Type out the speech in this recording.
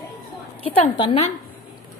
Kitang tanan.